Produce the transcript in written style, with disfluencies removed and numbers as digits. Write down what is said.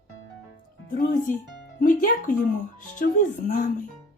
Друзі, ми дякуємо, що ви з нами.